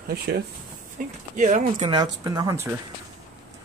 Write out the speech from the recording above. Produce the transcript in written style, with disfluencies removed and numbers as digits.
Actually, I think, yeah, that one's gonna outspin the Hunter.